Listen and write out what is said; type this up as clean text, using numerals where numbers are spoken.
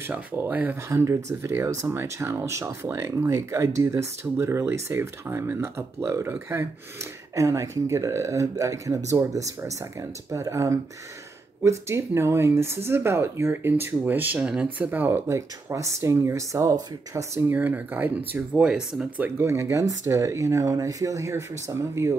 Shuffle. I have hundreds of videos on my channel shuffling. Like, I do this to literally save time in the upload, okay? And I can I can absorb this for a second. But with deep knowing, this is about your intuition. It's about like trusting yourself, trusting your inner guidance, your voice, and it's like going against it, you know. And I feel here for some of you,